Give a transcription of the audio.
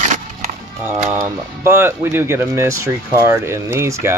But we do get a mystery card in these guys.